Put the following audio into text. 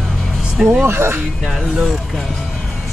Porra! Vida louca.